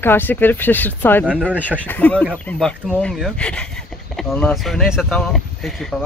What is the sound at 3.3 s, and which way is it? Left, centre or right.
Speech, centre.